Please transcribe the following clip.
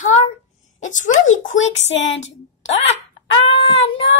Car? It's really quicksand. Ah, no!